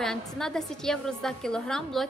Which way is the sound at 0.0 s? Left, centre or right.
Centre.